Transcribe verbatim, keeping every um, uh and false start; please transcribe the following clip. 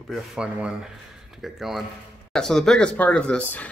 It'll be a fun one to get going. Yeah, so the biggest part of this